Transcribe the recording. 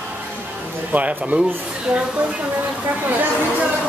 Oh, I have to move? Pero puedes poner acá para que.